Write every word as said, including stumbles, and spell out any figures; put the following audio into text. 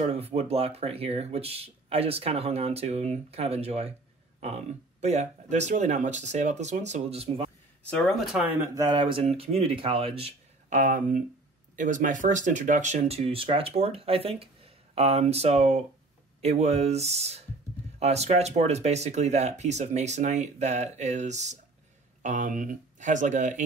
Sort of woodblock print here, which I just kind of hung on to and kind of enjoy. Um, but yeah, there's really not much to say about this one, so we'll just move on. So around the time that I was in community college, um, it was my first introduction to Scratchboard, I think. Um, so it was, uh, Scratchboard is basically that piece of masonite that is, um, has like a